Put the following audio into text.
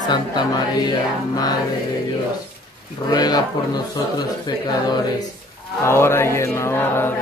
Santa María, Madre de Dios, ruega por nosotros pecadores, ahora y en la hora.